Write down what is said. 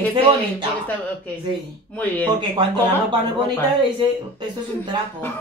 Esté bonita. Okay. Sí. Muy bien. Porque cuando la ropa no es bonita, le dice: "Esto es un trapo".